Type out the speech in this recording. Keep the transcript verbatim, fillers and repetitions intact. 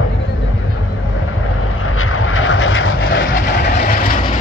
(no speech)